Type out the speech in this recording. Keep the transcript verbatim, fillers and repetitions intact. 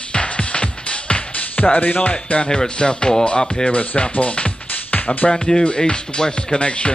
Saturday night down here at Southport, or up here at Southport. And brand new East-West connection.